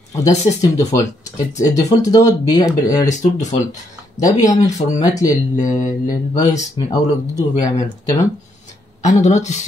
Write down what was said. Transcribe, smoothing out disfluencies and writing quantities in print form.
وده ال system default. ال default دوت بيعمل restore default، ده بيعمل format لل BIOS من أول وجديد وبيعمله، تمام. أنا دلوقتي.